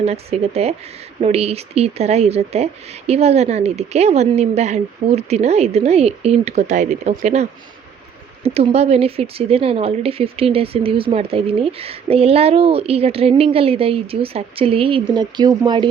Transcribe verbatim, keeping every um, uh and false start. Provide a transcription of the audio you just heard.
ಚೆನ್ನಾಗಿ ಸಿಗುತ್ತೆ ನೋಡಿ, ಈ ಥರ ಇರುತ್ತೆ. ಇವಾಗ ನಾನು ಇದಕ್ಕೆ ಒಂದು ನಿಂಬೆ ಹಣ್ಣು ಪೂರ್ತಿನ ಇದನ್ನು ಹಿಂಟ್ಕೋತಾ ಇದ್ದೀನಿ, ಓಕೆನಾ. ತುಂಬ ಬೆನಿಫಿಟ್ಸ್ ಇದೆ. ನಾನು ಆಲ್ರೆಡಿ ಫಿಫ್ಟೀನ್ ಡೇಸಿಂದ ಯೂಸ್ ಮಾಡ್ತಾಯಿದ್ದೀನಿ. ಎಲ್ಲರೂ ಈಗ ಟ್ರೆಂಡಿಂಗಲ್ಲಿದೆ ಈ ಜ್ಯೂಸ್. ಆ್ಯಕ್ಚುಲಿ ಇದನ್ನು ಕ್ಯೂಬ್ ಮಾಡಿ.